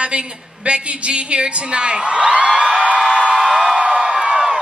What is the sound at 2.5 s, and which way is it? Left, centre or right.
Music, right.